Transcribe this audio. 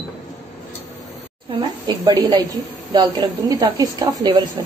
इसमें मैं एक बड़ी इलायची डाल के रख दूंगी ताकि इसका फ्लेवर इसमें।